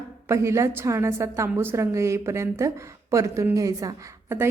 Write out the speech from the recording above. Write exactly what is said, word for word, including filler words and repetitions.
पहिला छान असा तांबूस रंग येईपर्यंत परतून घ्यायचा. आता.